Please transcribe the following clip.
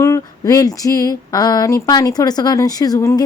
वेलची आणि पाणी थोडंसं घालून शिजवून.